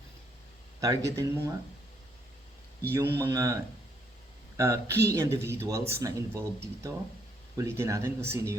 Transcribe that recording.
Targetin mo nga yung mga key individuals na involved dito. Ulitin natin kung sino.